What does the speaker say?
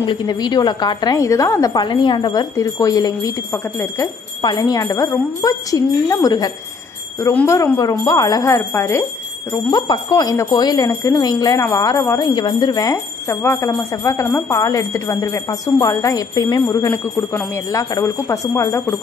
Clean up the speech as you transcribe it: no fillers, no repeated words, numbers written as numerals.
உங்களுக்கு இந்த வீடியோவில் காட்டுறேன். இதுதான் அந்த பழனி ஆண்டவர் திருக்கோயில். எங்கள் வீட்டுக்கு பக்கத்தில் இருக்க பழனி ஆண்டவர். ரொம்ப சின்ன முருகர், ரொம்ப ரொம்ப ரொம்ப அழகாக இருப்பார். ரொம்ப பக்கம் இந்த கோயில் எனக்குன்னு வைங்களேன். நான் வார வாரம் இங்கே வந்துடுவேன். செவ்வாய்க்கிழமை செவ்வாய்க்கிழமை பால் எடுத்துகிட்டு வந்துடுவேன். பசும்பால் தான் எப்பயுமே முருகனுக்கு கொடுக்கணும். எல்லா கடவுளுக்கும் பசும்பால் தான் கொடுக்கணும்.